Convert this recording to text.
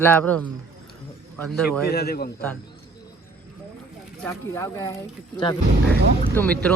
એટલે આપણે અંદર હોય. તો મિત્રો.